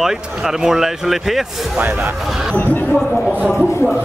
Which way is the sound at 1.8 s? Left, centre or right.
Right.